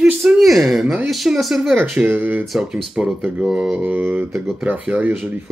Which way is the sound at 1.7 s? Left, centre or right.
Right.